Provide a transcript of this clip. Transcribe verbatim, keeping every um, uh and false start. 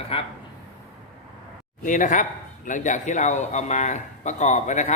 ครับ นี่นะครับ หลังจากที่เราเอามาประกอบนะครับ